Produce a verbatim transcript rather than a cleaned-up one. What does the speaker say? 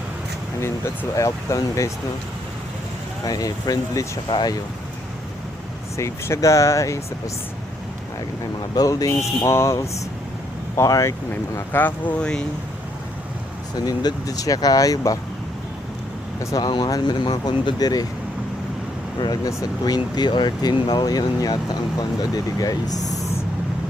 Kanindot sa Uptown, guys, no. Kay friendly siya kaayo. Safe siya, guys. Tapos ay, may mga buildings, malls, park, may mga kahoy. So nindot jud siya kaayo ba. Kaso ang mahal man ng mga condo dire. Murag nasa twenty or ten million yata ang condo dire, guys.